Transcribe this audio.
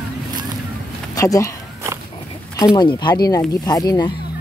가자. 할머니 발이나 네 발이나.